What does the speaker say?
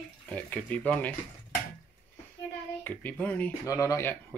It could be Bernie. Here, Daddy. Could be Bernie. No, no, not yet.